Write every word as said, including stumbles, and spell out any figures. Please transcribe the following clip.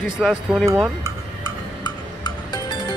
Slash twenty-one.